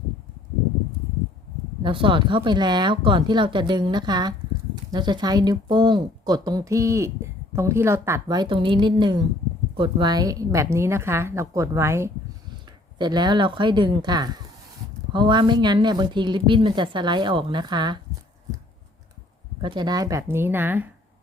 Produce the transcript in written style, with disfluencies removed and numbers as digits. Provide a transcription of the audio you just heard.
เราสอดเข้าไปแล้วก่อนที่เราจะดึงนะคะ เราจะใช้นิ้วโป้งกดตรงที่เราตัดไว้ตรงนี้นิดนึง กดไว้แบบนี้นะคะ เรากดไว้ เสร็จแล้วเราค่อยดึงค่ะ เพราะว่าไม่งั้นเนี่ยบางทีริบบิ้นมันจะสไลด์ออกนะคะ ก็จะได้แบบนี้นะ